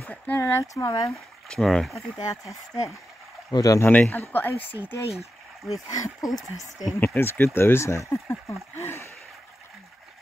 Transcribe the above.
No, tomorrow. Tomorrow. Every day I test it. Well done, honey. I've got OCD with pool testing. It's good though, isn't it?